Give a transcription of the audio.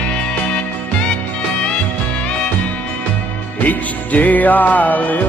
Each day I live.